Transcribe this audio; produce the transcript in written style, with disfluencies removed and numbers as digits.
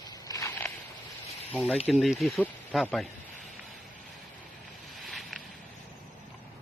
หม่องไหนกินดีที่สุด พาไป